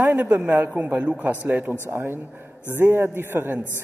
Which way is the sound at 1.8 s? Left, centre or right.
Right.